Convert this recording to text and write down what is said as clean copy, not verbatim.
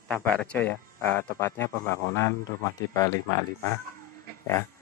Tambakrejo ya, tepatnya pembangunan rumah tipe 55 ya.